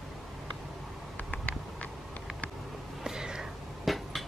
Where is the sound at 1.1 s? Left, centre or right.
Centre.